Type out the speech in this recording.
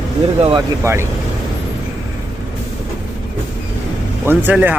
ದೀರ್ಘವಾಗಿ ಬಾಳಿ. ಒಂದ್ಸಲ.